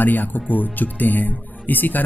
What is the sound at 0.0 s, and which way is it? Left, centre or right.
Speech, left.